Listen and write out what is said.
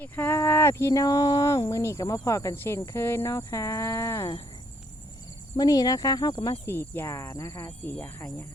ค่ะพี่น้อง มื้อนี้ก็มาพ้อกันเช่นเคยเนาะค่ะ มื้อนี้นะคะเฮาก็มาฉีดยานะคะ ฉีดยาฆ่าหญ้า